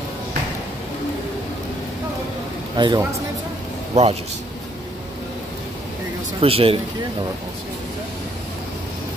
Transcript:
How you doing? Last name, sir? Rogers. There you go, sir. Appreciate it. Thank you. All right.